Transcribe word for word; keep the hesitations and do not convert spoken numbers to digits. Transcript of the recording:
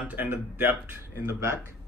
And the depth in the back.